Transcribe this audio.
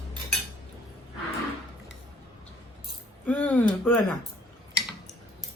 เปื้อนอ่ะ